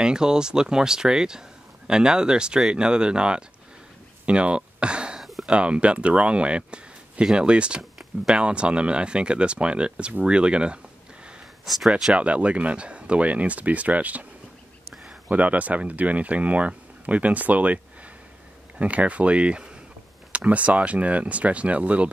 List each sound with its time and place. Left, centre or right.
0.0 s speech: centre
4.3 s a sound: right
5.2 s a sound: centre
5.5 s speech: right
11.6 s speech: centre
12.2 s speech: right
15.2 s speech: right
18.8 s speech: right